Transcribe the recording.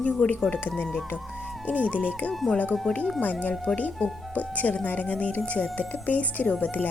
കൂടി കൊടുക്കുന്നുണ്ട് കേട്ടോ. ഇനി ഇതിലേക്ക് മുളക് പൊടി, മഞ്ഞൾപ്പൊടി, ഉപ്പ്, ചെറുനാരങ്ങ നീരും ചേർത്തിട്ട് പേസ്റ്റ് രൂപത്തിലാക്കി.